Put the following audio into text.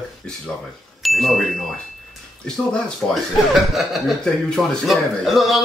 This is lovely. It's really nice. It's not that spicy. You were trying to scare me. No.